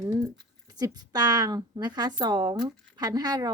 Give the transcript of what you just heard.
10 สตางค์นะคะ2,500